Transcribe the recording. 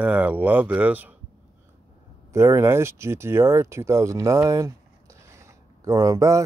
I love this. Very nice GTR 2009. Going on back.